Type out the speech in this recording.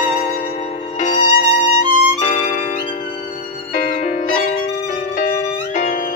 (no speech)